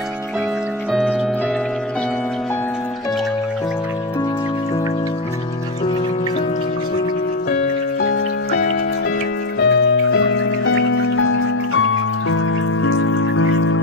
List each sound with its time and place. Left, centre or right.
9.6 s music: left